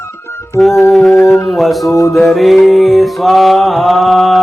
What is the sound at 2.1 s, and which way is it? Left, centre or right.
Music, centre.